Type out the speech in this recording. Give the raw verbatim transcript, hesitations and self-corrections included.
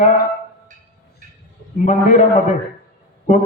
मंदिरामध्ये.